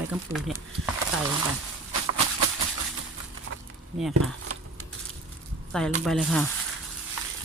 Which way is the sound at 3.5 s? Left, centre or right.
Right.